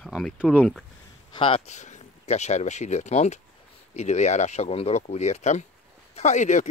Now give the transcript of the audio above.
Amit tudunk, hát keserves időt mond, időjárásra gondolok, úgy értem. Ha idők.